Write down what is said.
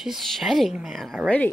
She's shedding, man, already.